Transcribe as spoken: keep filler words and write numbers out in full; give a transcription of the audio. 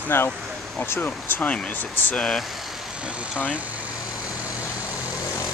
Now, I'll show you what the time is. It's, uh, there's the time.